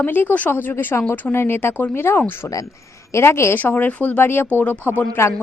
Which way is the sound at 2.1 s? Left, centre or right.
Left.